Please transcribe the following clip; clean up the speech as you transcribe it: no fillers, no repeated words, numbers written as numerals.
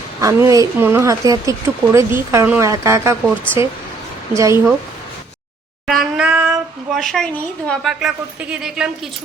আমিও এই মনো হাতে হাতে একটু করে দিই, কারণ ও একা একা করছে। যাই হোক, রান্না বসাইনি, ধোয়া পাকলা করতে গিয়ে দেখলাম কিছু।